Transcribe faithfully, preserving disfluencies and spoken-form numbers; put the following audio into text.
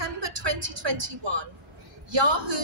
September twenty twenty-one, Yahoo!